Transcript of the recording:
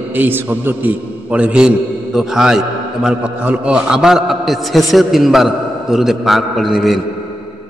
এই শব্দটি পড়বেন। তো ভাই, এবার কথা হলো, আবার আপনি শেষে তিনবার দরুদে পাক করে নেবেন।